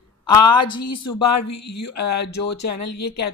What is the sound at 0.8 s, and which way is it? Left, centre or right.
Speech, left.